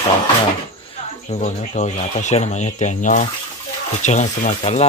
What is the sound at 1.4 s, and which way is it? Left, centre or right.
Speech, left.